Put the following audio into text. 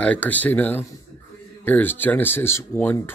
Hi, Christina. Here's Genesis 1.